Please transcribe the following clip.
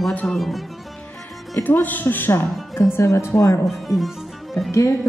Waterloo. It was Shusha Conservatoire of East that gave the